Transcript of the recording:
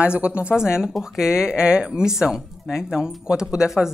Mas eu continuo fazendo porque é missão, né? Então, enquanto eu puder fazer.